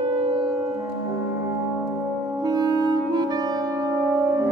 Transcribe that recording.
(no speech)